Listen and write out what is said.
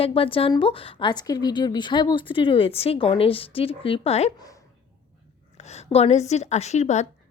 একবার জানবো। আজকের ভিডিওর বিষয়বস্তুটি রয়েছে গণেশজির কৃপায়, গণেশজির আশীর্বাদ।